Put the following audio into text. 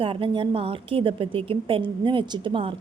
കാരണം ഞാൻ mark ചെയ്തപ്പോഴത്തേക്കും pen വെച്ചിട്ട് മാർക്ക്.